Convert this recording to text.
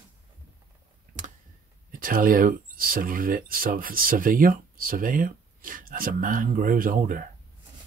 Italo Salvio, As a Man Grows Older.